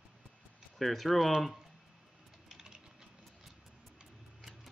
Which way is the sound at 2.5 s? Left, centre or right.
Centre.